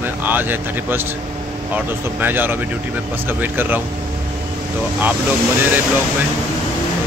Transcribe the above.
आज है 31 और दोस्तों मैं जा रहा हूँ अभी ड्यूटी में, बस का वेट कर रहा हूँ। तो आप लोग बने रहे ब्लॉग में।